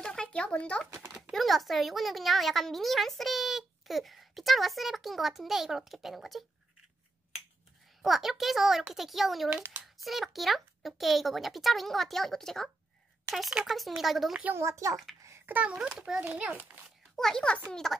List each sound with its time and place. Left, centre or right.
0.0 s a sound: centre
0.8 s a child's voice: right
1.3 s speech: centre
8.0 s speech: centre
9.5 s a child's voice: right
10.0 s speech: centre
14.6 s a child's voice: right
15.2 s a sound: right
15.5 s a child's voice: centre
17.1 s a child's voice: centre